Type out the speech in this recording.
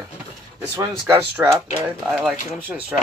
This one's got a strap that I like. Let me show you the strap.